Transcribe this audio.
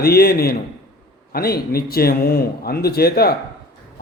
అదియే నేను అని నిశ్చయము. అందుచేత.